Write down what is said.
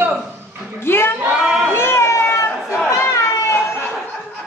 Gim, Gim, say bye.